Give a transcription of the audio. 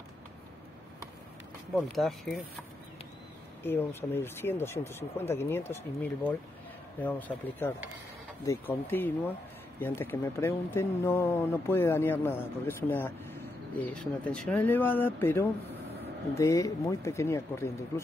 Voltaje. Y vamos a medir 100, 250, 500 y 1000 volt. Le vamos a aplicar de continua. Y antes que me pregunten, no puede dañar nada, porque es una tensión elevada, pero de muy pequeña corriente. Incluso.